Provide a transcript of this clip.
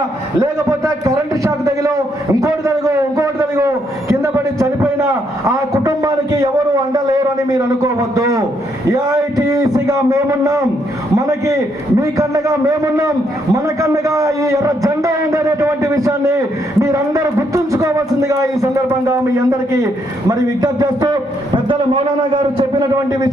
లేకపోతే current shock తగిలో, ఇంకోటి తగిలో, ఇంకోటి తగిలో కింద పడి చనిపోయిన ఆ కుటుంబానికి ఎవరు అండలేరు అని మీరు అనుకోవద్దు. ఏఐటిసిగా మేమున్నాం, మనకి మీ కన్నగా మేమున్నాం, మన కన్నగా ఈ ఎర్ర జెండా ఉంది అనేటువంటి విషయాన్ని మీరందరూ గుర్తుంచుకోవాల్సిందిగా ఈ సందర్భంగా మీ అందరికీ మరి విజ్ఞప్తి చేస్తూ, పెద్దలు మౌలానా గారు చెప్పినటువంటి.